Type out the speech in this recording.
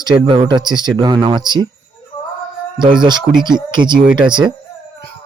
স্ট্রেটভাবে ওঠাচ্ছি, স্ট্রেটভাবে নামাচ্ছি। 10 10 20 KG wait আছে।